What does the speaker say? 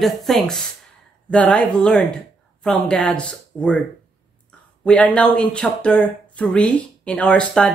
The things that I've learned from God's Word. We are now in chapter 3 in our study.